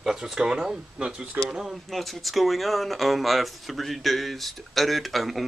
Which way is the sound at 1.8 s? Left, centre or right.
Centre.